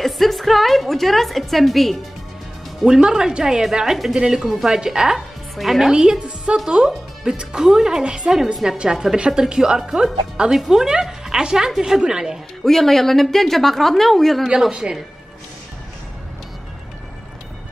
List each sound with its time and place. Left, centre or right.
0.0 s music: centre
2.8 s speech: centre
4.6 s speech: centre
5.6 s speech: centre
5.9 s a woman's voice: centre
8.9 s speech: centre
10.5 s speech: centre
12.6 s speech: centre
14.7 s speech: right